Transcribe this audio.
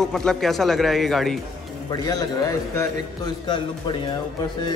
मतलब कैसा लग रहा है ये गाड़ी? बढ़िया लग रहा है इसका, एक तो इसका लुक बढ़िया है, ऊपर से।